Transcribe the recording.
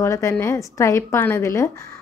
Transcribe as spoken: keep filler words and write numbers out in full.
അതുപോലെ തന്നെ സ്ട്രൈപ്പാണ് ഇതിൽ.